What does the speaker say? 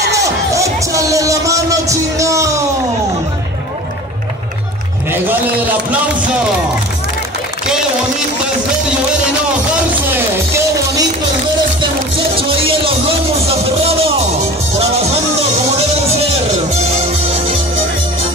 Échale la mano, chingao. Regale el aplauso. Qué bonito es ver llover y no mojarse. Qué bonito es ver a este muchacho ahí en los lomos aferrado, trabajando como debe de ser.